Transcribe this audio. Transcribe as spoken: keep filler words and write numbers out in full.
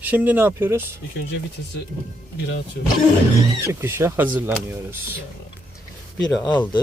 Şimdi ne yapıyoruz? İlk önce vitesi bire atıyoruz. Çıkışa hazırlanıyoruz. Biri aldık.